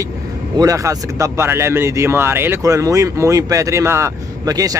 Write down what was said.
ولا خاصك تدبر على من يديماري لك ولا. المهم batterie ما كاينش.